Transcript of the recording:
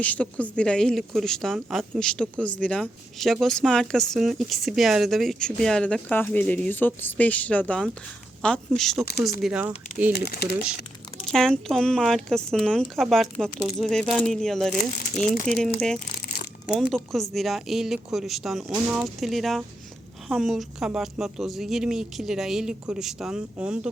79 lira 50 kuruştan 69 lira. Jagos markasının ikisi bir arada ve üçü bir arada kahveleri 135 liradan 69 lira 50 kuruş. Kenton markasının kabartma tozu ve vanilyaları indirimde 19 lira 50 kuruştan 16 lira. Hamur kabartma tozu 22 lira 50 kuruştan 19.